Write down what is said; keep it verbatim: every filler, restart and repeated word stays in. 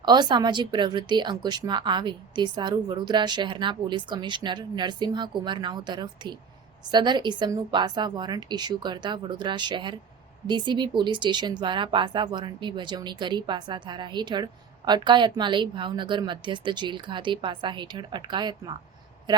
અસામાજિક પ્રવૃત્તિ અંકુશમાં આવે તે સારું વડોદરા શહેરના પોલીસ કમિશનર નરસિમ્હા કુમાર નાઓ તરફથી સદર ઇસમનું પાસા વોરંટ ઇસ્યુ કરતા વડોદરા શહેર DCB police station દ્વારા પાસા વોરંટની બજવણી કરી પાસા ધારા હેઠળ અટકાયતમાં લઈ ભાવનગર મધ્યસ્થ જેલ ખાતે પાસા હેઠળ અટકાયતમાં.